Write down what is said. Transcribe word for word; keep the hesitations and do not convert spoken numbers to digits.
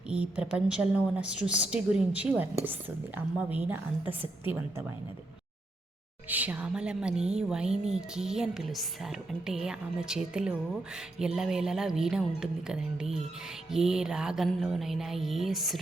ఈ ప్రపంచంలో ఉన్న సృష్టి గురించి వర్ణిస్తుంది. అమ్మ వీణ అంత శక్తివంతమైనది. శ్యామలమ్మని వైనీకి అని పిలుస్తారు. అంటే ఆమె చేతిలో ఎల్లవేళలా వీణ ఉంటుంది కదండి. ఏ రాగంలోనైనా ఏ.